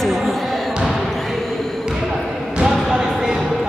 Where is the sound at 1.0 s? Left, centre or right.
Centre.